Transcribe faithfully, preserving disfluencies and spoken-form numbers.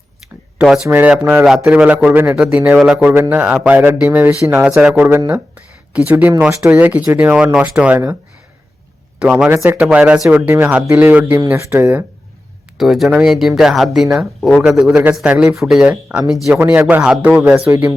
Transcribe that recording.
Torch মেরে আপনারা রাতের বেলা করবেন, এটা দিনের বেলা করবেন না। আর পায়রার ডিমে বেশি নাড়াচাড়া করবেন না, কিছু ডিম নষ্ট হয়ে যায়, কিছু ডিম আবার নষ্ট হয় না। তো আমার কাছে একটা পায়রা আছে, ওর ডিমে হাত দিলেই ওর ডিম নষ্ট হয়ে যায়। তো ওর জন্য আমি এই ডিমটা হাত দিই না, ওর কাছে ওদের কাছে থাকলেই ফুটে যায়। আমি যখনই একবার হাত দেবো ব্যাস ওই ডিম।